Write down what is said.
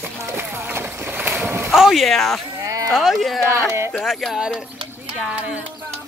Oh yeah. Oh yeah. Got it. That got it. She got it.